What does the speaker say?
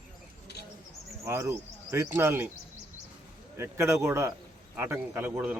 వారు ప్రయత్నాల్ని ఎక్కడ కూడా ఆటంకం కలగకూడదని.